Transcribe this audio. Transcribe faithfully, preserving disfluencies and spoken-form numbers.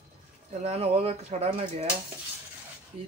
ಎಲ್ಲಾನು ಹೋಗೋಕ್ಕೆ ಸಡನ್ನಾಗಿ. ಈ.